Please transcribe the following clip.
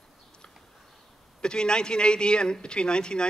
Between 1980 and between 1990.